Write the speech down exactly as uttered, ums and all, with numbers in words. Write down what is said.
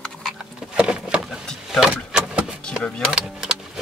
La petite table qui va bien.